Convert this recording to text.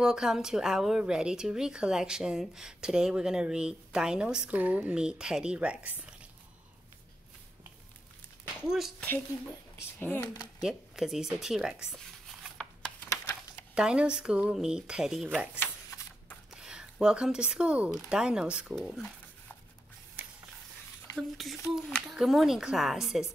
Welcome to our Ready to Read collection. Today we're going to read Dino School Meet Teddy Rex. Who's Teddy Rex? Him. Yep, because he's a T-Rex. Dino School Meet Teddy Rex. Welcome to school, Dino School. Welcome to school. Good morning, class, says